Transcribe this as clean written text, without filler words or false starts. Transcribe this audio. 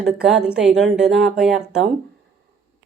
എടുക്കുക, അതിൽ തൈകളുണ്ട് എന്നാണ് അപ്പോൾ അതിന്റെ അർത്ഥം.